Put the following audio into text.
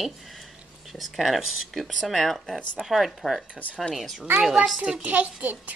Just kind of scoop some out. That's the hard part because honey is really sticky. I want to taste it.